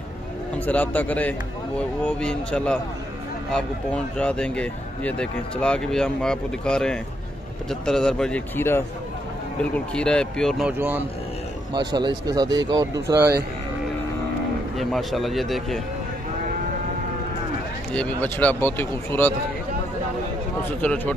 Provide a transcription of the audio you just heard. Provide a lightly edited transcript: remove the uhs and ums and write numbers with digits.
हमसे राब्ता करें, वो भी इंशाल्लाह आपको पहुंचा देंगे। ये देखें, चला के भी हम आपको दिखा रहे हैं। 75,000 पर ये खीरा, बिल्कुल खीरा है, प्योर नौजवान माशाल्लाह। इसके साथ एक और दूसरा है ये माशाल्लाह। ये देखें, ये भी बछड़ा बहुत ही खूबसूरत, उससे चलो छोटा।